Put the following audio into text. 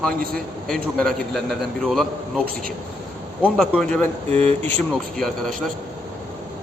Hangisi? En çok merak edilenlerden biri olan Nox 2. 10 dakika önce ben içtim Nox 2'yi arkadaşlar.